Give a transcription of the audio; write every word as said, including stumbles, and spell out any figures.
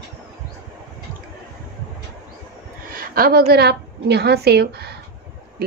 अब अगर आप यहाँ से।